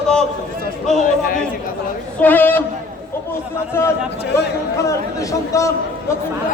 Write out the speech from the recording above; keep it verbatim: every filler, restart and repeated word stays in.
রুহুল আমিন সোহেল উপস্থিত আছেন, দক্ষিণ খানের কৃতি সন্তান দক্ষিণ।